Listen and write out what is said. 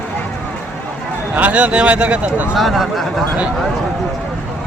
আসলে নেমাই দরকার। না না না।